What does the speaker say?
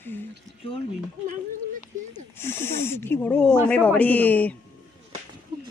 কি গরম রে বাবারে।